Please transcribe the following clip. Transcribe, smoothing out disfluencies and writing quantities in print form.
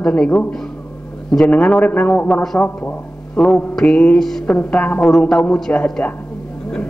Niku jenengan urip nang Wonosobo, lubis, kentang, urung tau mujahadah.